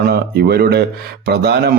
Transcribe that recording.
ഇവരുടെ പ്രധാന.